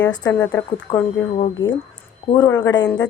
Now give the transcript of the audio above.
ದೇವಸ್ಥಾನದ ಹತ್ರ ಕುತ್ಕೊಂಡ್ವಿ ಹೋಗಿ. ಊರೊಳಗಡೆಯಿಂದ.